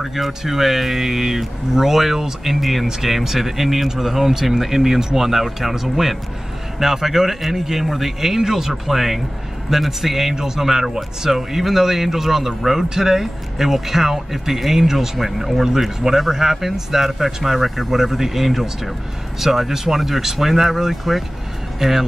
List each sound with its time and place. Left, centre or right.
0.0 s speech: centre
10.3 s speech: centre
10.6 s speech: centre